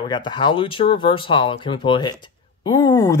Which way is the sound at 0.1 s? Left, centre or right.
Centre.